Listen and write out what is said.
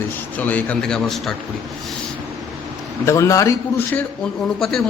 চলো এখান থেকে আবার স্টার্ট করি। দেখো, নারী পুরুষের অনুপাতের।